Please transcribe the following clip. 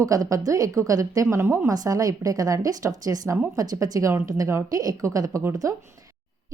కదపద్దు, ఎక్కువ కదిపితే మనము మసాలా ఇప్పుడే కదా అండి స్టఫ్ చేసినాము, పచ్చి పచ్చిగా ఉంటుంది కాబట్టి ఎక్కువ కదపకూడదు.